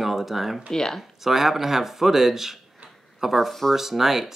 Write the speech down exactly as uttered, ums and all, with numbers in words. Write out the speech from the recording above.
All the time. Yeah. So I happen to have footage of our first night.